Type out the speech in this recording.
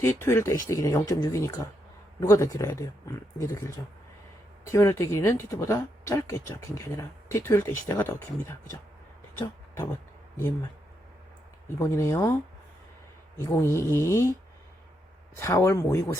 T2일 때 X대 길이는 0.6이니까 누가 더 길어야 돼요? 이게 더 길죠. T1일 때 길이는 T2보다 짧겠죠. 긴 게 아니라 T2일 때 X대가 더 깁니다. 그죠? 됐죠? 답은 니은만 2번이네요. 2022 4월 모의고사.